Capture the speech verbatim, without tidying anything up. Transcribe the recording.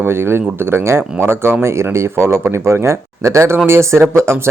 பேஜ்களையும் கொடுத்துக்கிறேங்க. மறக்காமல் இரண்டையும் ஃபாலோ பண்ணி பாருங்கள். இந்த டிராக்டருடைய சிறப்பு அம்சம்.